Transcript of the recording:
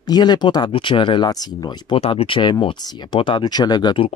Ele pot aduce relații noi, pot aduce emoție, pot aduce legături cu